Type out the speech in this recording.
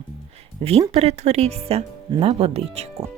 Він перетворився на водичку.